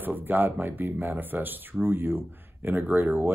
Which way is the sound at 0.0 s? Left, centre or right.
Right.